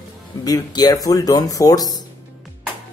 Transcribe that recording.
Be careful, don't force.